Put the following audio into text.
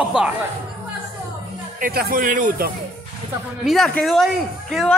Opa. Esta fue un eruto. Mirá, quedó ahí, quedó ahí.